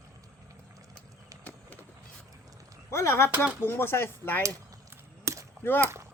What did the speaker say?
ว่าแล้วครับเครื่องปรุงบ่ใส่หลาย อยู่ว่า